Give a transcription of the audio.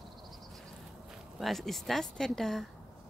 Was ist das denn da?